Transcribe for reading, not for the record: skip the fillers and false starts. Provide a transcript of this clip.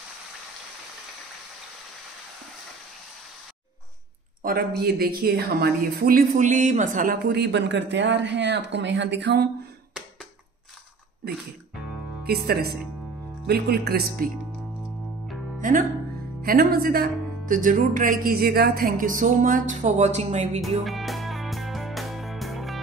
और अब ये देखिए हमारी ये फूली फूली मसाला पूरी बनकर तैयार है। आपको मैं यहाँ दिखाऊं, देखिए किस तरह से बिल्कुल क्रिस्पी है ना, है ना मज़ेदार। तो ज़रूर ट्राई कीजिएगा। Thank you so much for watching my video.